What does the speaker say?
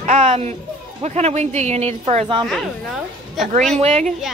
What kind of wig do you need for a zombie? I don't know. A green wig? Yeah.